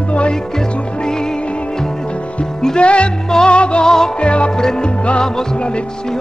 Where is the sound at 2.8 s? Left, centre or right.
Left.